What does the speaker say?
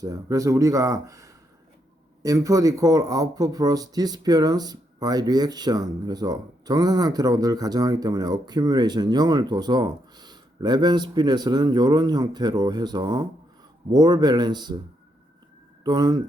그래서 우리가 input equal output plus disappearance by reaction, 그래서 정상 상태라고 늘 가정하기 때문에 accumulation 0을 둬서 Levenspiel에서는 이런 형태로 해서 mole balance 또는